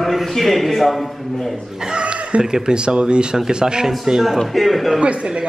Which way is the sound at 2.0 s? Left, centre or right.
Right.